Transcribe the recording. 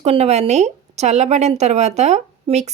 కున్నవన్నీ చల్లబడిన తర్వాత మిక్సీ.